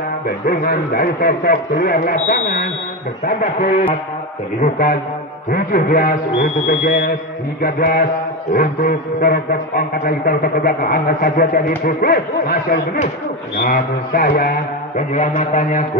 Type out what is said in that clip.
Bendungan dari Tok-Tok keluar lapangan, bertambah poin kedudukan 17 untuk BJS, 13 untuk Toroktok. Angkat lagi Toroktok ke belakang, angkat saja tadi pukul masih penuh, namun saya penyelamatannya.